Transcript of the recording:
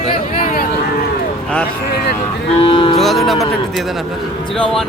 আর যোগাযোগ নাম্বারটা একটু দিয়ে দেন আপনার। 01।